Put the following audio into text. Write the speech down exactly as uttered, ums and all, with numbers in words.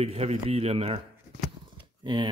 Big heavy bead in there. And